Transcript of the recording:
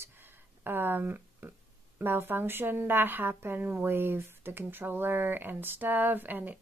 Malfunction that happened with the controller and stuff, and it